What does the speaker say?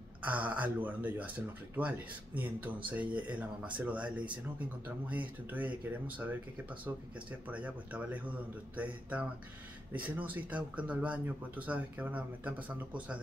Al lugar donde ellos hacen los rituales. Y entonces la mamá se lo da y le dice: no, que encontramos esto, entonces queremos saber qué pasó, qué hacías por allá, pues estaba lejos de donde ustedes estaban. Dice: no, sí, estaba buscando el baño, pues tú sabes que ahora me están pasando cosas.